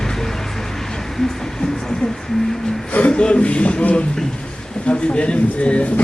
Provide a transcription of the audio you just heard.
Çok zor bir iş o. Tabii benim.